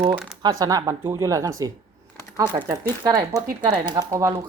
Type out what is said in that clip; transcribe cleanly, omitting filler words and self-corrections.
ภาชนะบรรจุอยู่แล้วจังซี่ เฮาก็จะติดก็ได้บ่ติดก็ได้นะครับเพราะว่าลูก